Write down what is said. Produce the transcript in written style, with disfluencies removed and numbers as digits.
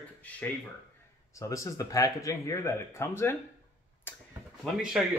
Shaver. So this is the packaging here that it comes in. Let me show you